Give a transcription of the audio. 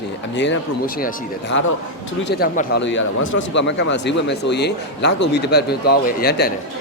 အမြဲတမ်း promotion ရရှိတယ်ဒါကတော့ထူးထူးခြားခြားမှတ်ထားလို့ရတယ်။ One Stop Supermarket မှာဈေးဝယ်မယ်ဆိုရင်လကုန်ပြီးတစ်ပတ်အတွင်းသွားဝယ်အရမ်းတန်တယ်။